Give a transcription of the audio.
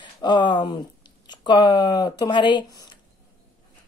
तुम्हारे।